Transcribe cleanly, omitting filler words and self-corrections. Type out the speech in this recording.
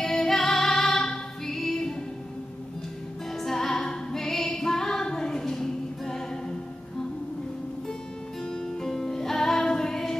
I'm feeling as I make my way back home. I